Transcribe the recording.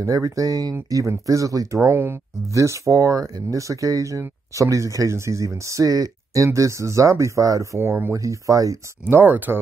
and everything, even physically thrown this far in this occasion. Some of these occasions he's even sick. In this zombified form, when he fights Naruto,